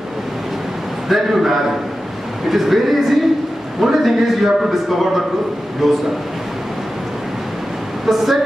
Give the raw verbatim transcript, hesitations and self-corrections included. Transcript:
Then you imagine. It is very easy. Only thing is you have to discover the truth yourself. The second